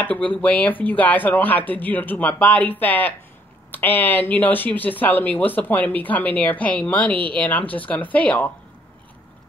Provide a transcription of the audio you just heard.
To really weigh in for you guys. I don't have to, you know, do my body fat. And, you know, she was just telling me, what's the point of me coming there paying money and I'm just going to fail?